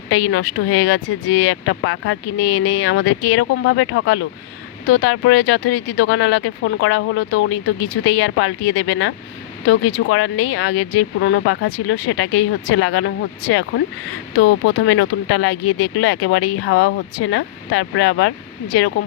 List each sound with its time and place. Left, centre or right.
0.1 s speech: left